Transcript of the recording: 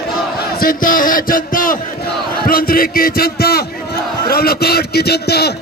जिंदा है जनता, बलंदरी की जनता, रावलाकोट की जनता।